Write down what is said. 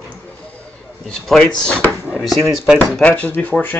These plates, have you seen these plates and patches before, Shane?